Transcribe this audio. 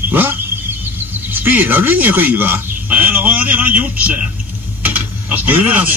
Va? Spelar du ingen skiva? Nej, det har jag redan gjort sen. Jag spelar Har du redan.